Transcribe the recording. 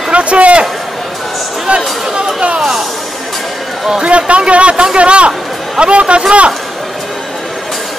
그렇지. 그냥 당겨라, 당겨라. 아무것도 하지 마.